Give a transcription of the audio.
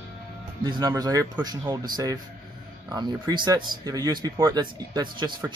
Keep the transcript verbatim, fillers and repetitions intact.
These numbers right here, push and hold to save um, your presets. You have a U S B port that's that's just for